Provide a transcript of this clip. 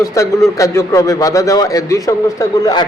সংস্থাগুলোর কার্যক্রমে বাধা দেওয়া। এ দুই সংস্থাগুলো।